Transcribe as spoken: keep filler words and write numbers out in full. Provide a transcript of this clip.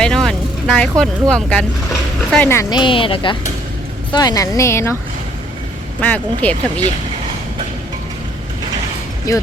ไปนอนหลายคนร่วมกัน ซอยนั้นแน่แล้วก็ ซอยนั้นแน่เนาะ มากรุงเทพทำอีก อยู่